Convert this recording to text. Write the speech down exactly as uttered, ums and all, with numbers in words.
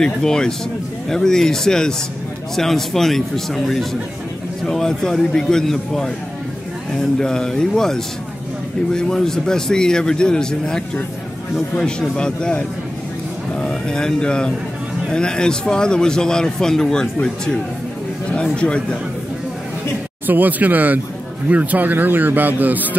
Voice. Everything he says sounds funny for some reason. So I thought he'd be good in the part. And uh, he was. He was the best thing he ever did as an actor. No question about that. Uh, and, uh, and his father was a lot of fun to work with, too. So I enjoyed that. So what's gonna... We were talking earlier about the